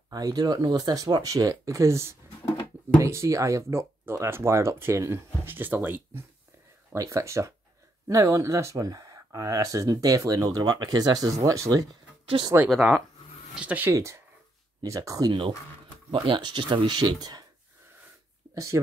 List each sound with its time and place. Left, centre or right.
0.1 s speech: right
7.0 s speech: right
12.6 s speech: centre
13.6 s speech: centre
13.9 s speech: right
16.3 s speech: right
18.5 s speech: right